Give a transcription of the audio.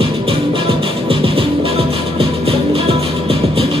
(no speech)